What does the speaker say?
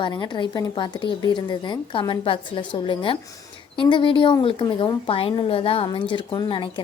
பாருங்கள். ட்ரை பண்ணி பார்த்துட்டு எப்படி இருந்தது கமெண்ட் பாக்ஸில் சொல்லுங்கள். இந்த வீடியோ உங்களுக்கு மிகவும் பயனுள்ளதாக அமைஞ்சிருக்கும்னு நினைக்கிறேன்.